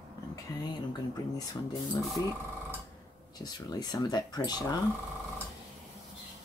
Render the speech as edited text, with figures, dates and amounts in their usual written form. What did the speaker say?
Okay, and I'm going to bring this one down a little bit. Just release some of that pressure.